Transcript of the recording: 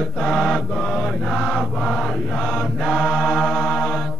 Tagona Valanda.